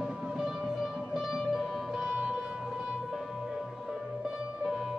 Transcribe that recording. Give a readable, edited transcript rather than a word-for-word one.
(no speech)